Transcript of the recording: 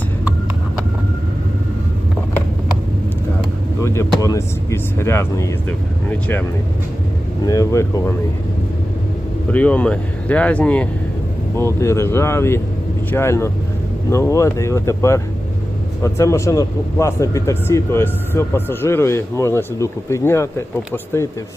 Так, тут японець якийсь грязний їздив, нечемний, невихований. Прийоми грязні, болти ржаві, печально. Ну от, і от тепер. Оце машина класна під таксі, то есть все пасажирові, можна сідуху підняти, опустити.